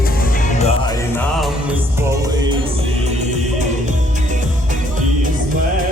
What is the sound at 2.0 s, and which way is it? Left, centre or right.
Music, centre.